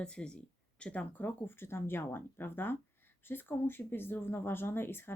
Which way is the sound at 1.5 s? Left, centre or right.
Left.